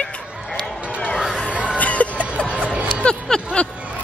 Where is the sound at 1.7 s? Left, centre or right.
Left.